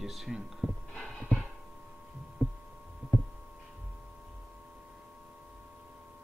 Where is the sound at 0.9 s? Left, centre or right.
Left.